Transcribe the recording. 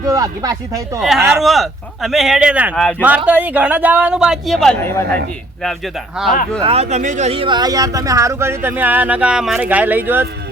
જો આગી પાછી થઈ તો. એ હારું હો. અમે હેડે તાન. આવજો. માર તો હજી ઘણા જવાનું બાકી છે પાછું. એ વાત સાચી. લે આવજો તાણ. હા, આવજો. હા, તમે જો હજી આ યાર, તમે સારું કર્યું તમે આયા, નકા મારે ગાય લઈ જો.